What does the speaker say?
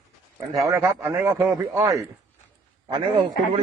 เป็นแถวเลยครับ อันนี้ก็คือพี่อ้อย อันนี้ก็คือคุณว